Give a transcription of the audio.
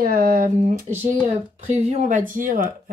J'ai prévu, on va dire,